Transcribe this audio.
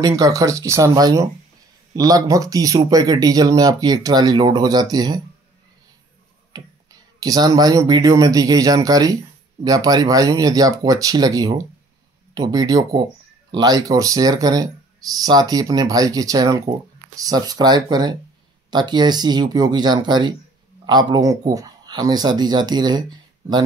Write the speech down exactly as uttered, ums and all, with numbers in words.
Loading का खर्च किसान भाइयों लगभग तीस रुपए के डीजल में आपकी एक ट्राली लोड हो जाती है। किसान भाइयों, वीडियो में दी गई जानकारी व्यापारी भाइयों यदि आपको अच्छी लगी हो तो वीडियो को लाइक और शेयर करें, साथ ही अपने भाई के चैनल को सब्सक्राइब करें ताकि ऐसी ही उपयोगी जानकारी आप लोगों को हमेशा दी जाती रहे। धन्यवाद।